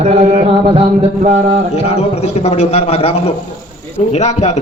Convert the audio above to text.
ఏనాడో ప్రతిష్ఠింపబడి ఉన్నారు మన గ్రామంలో. నిరాఖ్యాతుడు.